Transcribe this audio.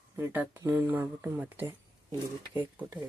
ನೀಟಾಗಿ ಕ್ಲೀನ್ ಮಾಡಿಬಿಟ್ಟು ಮತ್ತೆ ಇಲ್ಲಿ ಇಟ್ಕೆ ಇಕ್ಬಿಟ್ಟು.